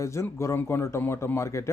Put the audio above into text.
Gurramkonda tomato market.